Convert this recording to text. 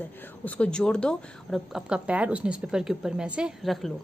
उसको जोड़ दो और आपका पैर उस न्यूज़पेपर के ऊपर में ऐसे रख लो।